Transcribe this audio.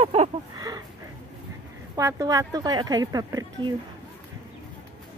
Watu-watu kayak gawe barbecue.